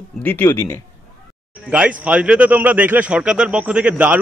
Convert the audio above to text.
দ্বিতীয় দিনে। Guys, first ডেতে তোমরা দেখলে সরকারদের পক্ষ থেকে দারুণ।